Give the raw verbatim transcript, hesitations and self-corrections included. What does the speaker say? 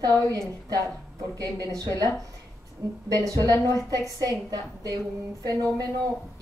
Estado de bienestar, porque en Venezuela, Venezuela no está exenta de un fenómeno.